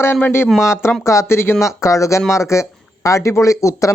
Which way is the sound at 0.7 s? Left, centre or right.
Left.